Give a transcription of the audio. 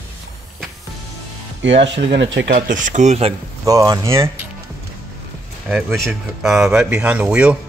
You're actually going to take out the screws that go on here, right, which is right behind the wheel.